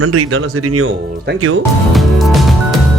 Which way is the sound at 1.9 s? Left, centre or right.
Centre.